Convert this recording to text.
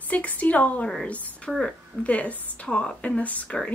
$60 for this top and this skirt.